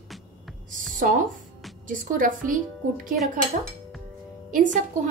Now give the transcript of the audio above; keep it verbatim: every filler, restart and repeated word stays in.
सौंफ जिसको रफली कूट के रखा था। इन सबको।